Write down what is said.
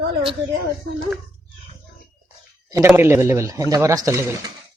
এটা level level, এটা আবার রাস্তার লেভেল।